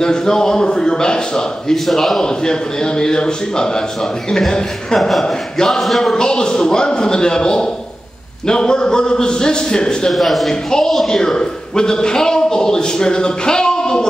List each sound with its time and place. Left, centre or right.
0.0 s a man's voice: centre
1.9 s speech: centre
2.2 s a man's voice: centre
6.1 s a man's voice: centre
10.1 s speech: centre
10.5 s a man's voice: centre